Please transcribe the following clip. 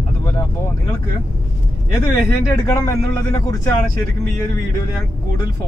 അതുപോലെ അപ്പോൾ നിങ്ങൾക്ക് ഏത് വേരിയന്റ് എടുക്കണം എന്നുള്ളതിനെ കുറിച്ചാണ് ശരിക്കും ഈ ഒരു വീഡിയോയിൽ ഞാൻ കൂടുതൽ.